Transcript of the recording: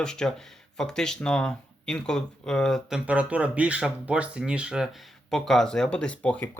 Що фактично інколи температура більша в бочці, ніж показує, або десь похибка.